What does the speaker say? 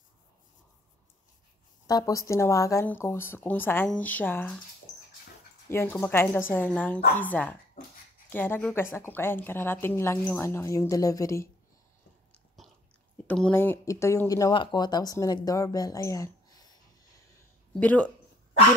Tapos tinawagan ko kung saan siya. Yun, kumakain daw sila ng pizza. Kaya nag-request ako kain, kararating lang yung ano, yung delivery. Ito muna ito yung ginawa ko, tapos may nag-doorbell, ayan. Biro.